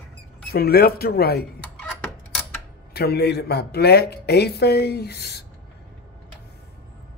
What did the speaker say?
From left to right, terminated my black A phase.